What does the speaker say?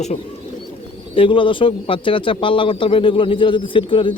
দর্শক এগুলো দর্শক বাচ্চা কাচ্চা পাল্লা করতে পারবেন, এগুলো নিজেরা যদি সেট করে।